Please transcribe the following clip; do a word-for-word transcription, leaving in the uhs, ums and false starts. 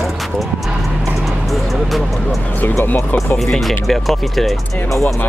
So we got mocha coffee. What are you thinking? Bit of coffee today. You know what, man?